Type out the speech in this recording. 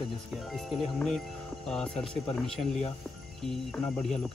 Suggest किया। इसके लिए हमने सर से परमिशन लिया कि इतना बढ़िया।